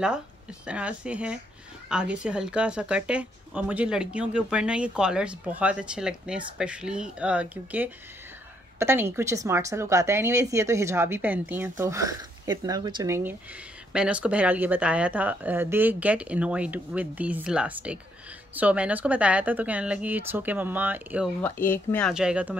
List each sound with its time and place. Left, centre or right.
0.7 s a woman's voice: centre
21.4 s a woman's voice: centre